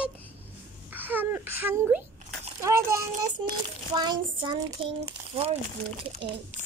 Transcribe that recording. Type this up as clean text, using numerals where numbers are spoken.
Hungry? Alright then, let me find something for you to eat.